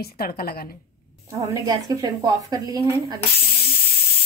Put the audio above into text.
इसे तड़का लगाना है। अब हमने गैस के फ्लेम को ऑफ कर लिए हैं। अब इसको हम